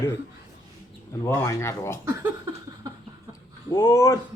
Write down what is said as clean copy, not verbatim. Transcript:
มันว่ามางัดหรอ โอ้ย